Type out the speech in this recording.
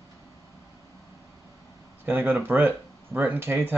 It's going to go to Britt. Britt and K-Town.